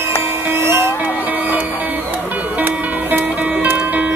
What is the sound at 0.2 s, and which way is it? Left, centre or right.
Music, right.